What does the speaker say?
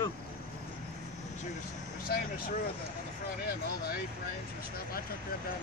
See, the same is through on the front end, all the A-frames and stuff. I took them down.